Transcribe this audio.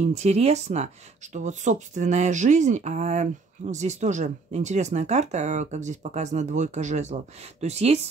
Интересно, что вот собственная жизнь, а здесь тоже интересная карта, как здесь показана двойка жезлов. То есть есть